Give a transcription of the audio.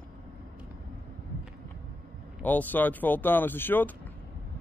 All sides fall down as they should.